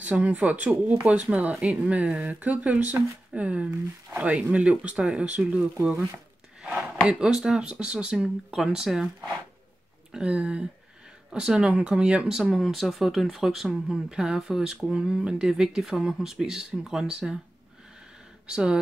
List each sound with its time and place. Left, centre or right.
0.0 s speech: right
7.1 s speech: centre
10.1 s speech: centre
12.4 s speech: centre
18.5 s speech: centre